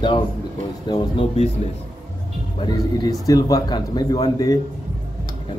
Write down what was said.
Down because there was no business, but it is still vacant. Maybe one day.